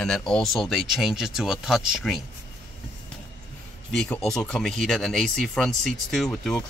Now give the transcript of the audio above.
And then also they change it to a touchscreen. Vehicle also come with heated and AC front seats too, with dual.